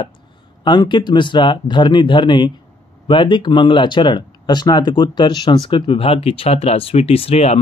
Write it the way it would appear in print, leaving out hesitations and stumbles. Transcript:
अंकित मिश्रा धरनी धरने वैदिक मंगलाचरण, स्नातकोत्तर संस्कृत विभाग की छात्रा स्वीटी श्रेया।